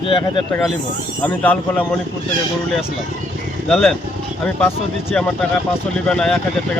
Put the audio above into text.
যে 1000 টাকা নিব। আমি ডালখোলা মণিপুর থেকে গরু নিয়ে আসলাম, জানলেন? আমি 500 দিচ্ছি, আমার টাকা 500 নিবে না, 1000 টাকা।